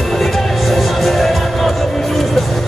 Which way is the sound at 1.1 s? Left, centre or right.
Centre.